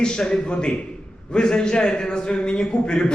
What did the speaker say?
Від води. Ви заїжджаєте на своєму міні-купері.